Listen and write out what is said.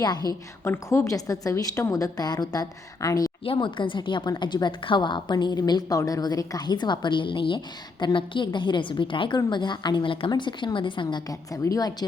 आहे, पण खूप जास्त चविष्ट मोदक तयार होतात आणि या मोदकांसाठी आपण अजिबात खवा, पनीर, मिल्क पावडर वगैरे काहीच वापरलेलं नाही आहे. तर नक्की एकदा ही रेसिपी ट्राय करून बघा आणि मला कमेंट सेक्शनमध्ये सांगा की आजचा व्हिडिओ, आजची.